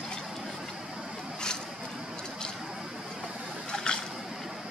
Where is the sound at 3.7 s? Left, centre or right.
Left.